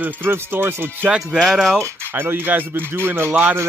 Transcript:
The thrift store, so check that out. I know you guys have been doing a lot of